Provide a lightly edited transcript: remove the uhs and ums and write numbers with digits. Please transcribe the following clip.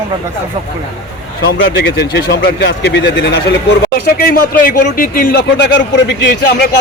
সম্রাট রেখেছেন, সেই সম্রাটকে আজকে বিদায় দিলেন। আসলে দর্শক, এই মাত্র এই গরুটি 3 লক্ষ টাকার উপরে বিক্রি হয়েছে। আমরা।